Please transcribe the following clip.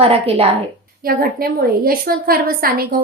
केला आहे. या घटनेमुळे यशवंत खार व सानेगाव.